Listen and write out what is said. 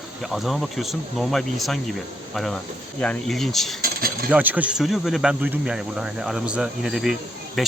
Ya adama bakıyorsun, normal bir insan gibi aranan. Yani ilginç. Bir de açık açık söylüyor böyle, ben duydum yani buradan, hani aramızda yine de bir 5